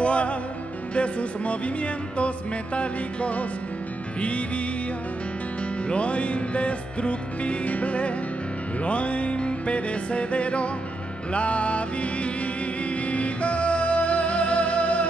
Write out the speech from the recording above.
De sus movimientos metálicos vivía lo indestructible, lo imperecedero, la vida.